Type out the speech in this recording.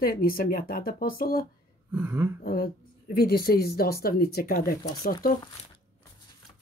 Nisam ja tada poslala. Vidi se iz dostavnice kada je poslato.